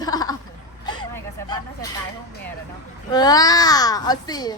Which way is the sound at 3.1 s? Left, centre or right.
Centre.